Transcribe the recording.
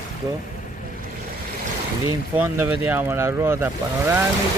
Ecco. Lì in fondo vediamo la ruota panoramica.